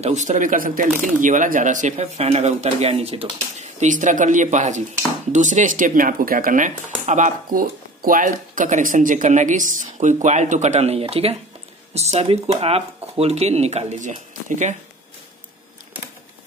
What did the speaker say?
तो उस तरह भी कर सकते हैं, लेकिन ये वाला ज़्यादा सेफ है, फैन अगर उतर गया नीचे तो इस तरह कर लिए पहला चीज। दूसरे स्टेप में आपको क्या करना है, अब आपको कॉइल का कनेक्शन चेक करना है कि कोई कॉइल तो कटा नहीं है, ठीक है। सभी को आप खोल के निकाल लीजिए, ठीक है।